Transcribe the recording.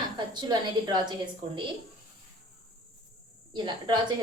ఖర్చులు అనేది డ్రా చేసుకోండి. ఇలా డ్రా.